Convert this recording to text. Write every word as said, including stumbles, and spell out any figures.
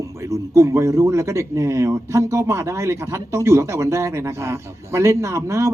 ลุ่มวัยรุ่น กลุ่มวัยรุ่นแล้วก็เด็กแนว ท่านก็มาได้เลยค่ะ ท่านต้องอยู่ตั้งแต่วันแรกเลยนะคะ ได้ครับได้ มาเล่นน้ำหน้า